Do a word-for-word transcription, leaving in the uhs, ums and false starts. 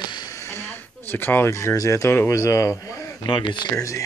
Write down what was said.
It's a college jersey. I thought it was a Nuggets jersey.